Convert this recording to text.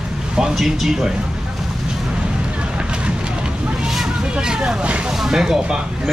黄金鸡腿，免500。